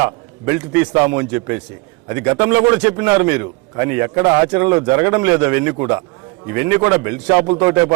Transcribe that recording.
Belt తీస్తాము అని చెప్పేసి అది గతంలో కూడా చెప్పినారు మీరు, కానీ ఎక్కడ ఆచరణలో జరగడం లేదు. ఇవన్నీ కూడా బెల్ట్ షాపులతోటే.